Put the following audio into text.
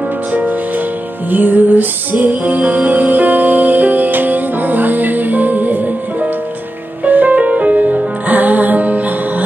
You seen it. I'm